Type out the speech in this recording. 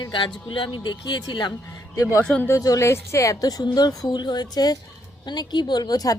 গাছগুলো আমি দেখিয়েছিলাম যে বসন্ত চলে এসছে, এত সুন্দর ফুল হয়েছে, মানে কি বলবো, ছাদ।